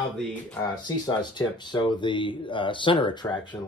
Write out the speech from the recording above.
The seesaw's tipped so the center of traction